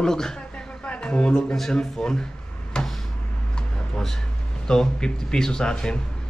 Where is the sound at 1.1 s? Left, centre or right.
Centre.